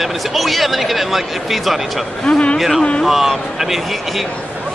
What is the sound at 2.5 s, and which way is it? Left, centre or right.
Speech, centre.